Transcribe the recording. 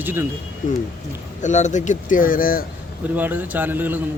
ട്ടുണ്ട്. എല്ലായിടത്തേക്കും എത്തിയോ ഇങ്ങനെ? ഒരുപാട് ചാനലുകൾ.